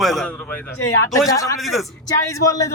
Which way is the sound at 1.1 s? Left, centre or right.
Left.